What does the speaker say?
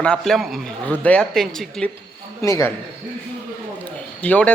पण आपल्या हृदयात त्यांची क्लिप निघाली. एवढ्या.